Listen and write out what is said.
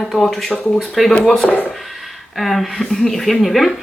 To czy w środku był spray do włosów? Nie wiem, nie wiem.